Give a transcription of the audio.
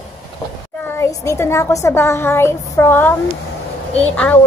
Guys, dito na ako sa bahay from 8 hours.